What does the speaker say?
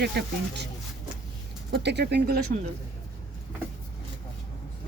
একটা প্রিন্ট, প্রত্যেকটা প্রিন্টগুলো সুন্দর।